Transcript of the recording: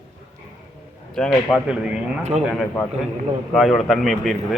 தேங்காய் பார்த்து எழுதிக்கிங்கன்னா தேங்காய் பார்த்து காயோட தன்மை எப்படி இருக்குது.